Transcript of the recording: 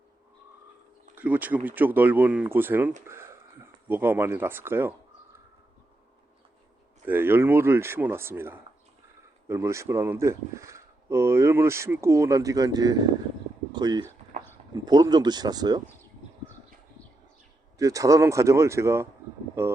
그리고 지금 이쪽 넓은 곳에는 뭐가 많이 났을까요? 네, 열무를 심어 놨습니다. 열무를 심어 놨는데 열무를 심고 난 지가 이제 거의 한 보름 정도 지났어요. 이제 자라는 과정을 제가